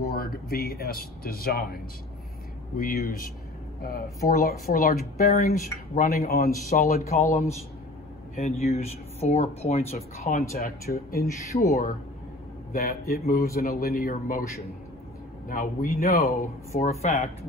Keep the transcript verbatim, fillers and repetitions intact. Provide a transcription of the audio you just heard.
V S Designs. We use uh, four, four large bearings running on solid columns and use four points of contact to ensure that it moves in a linear motion. Now we know for a fact